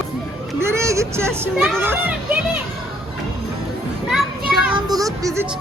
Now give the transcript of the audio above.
Nereye gideceğiz şimdi Bulut? Gelin. Ne yapacağız? Şu an Bulut bizi.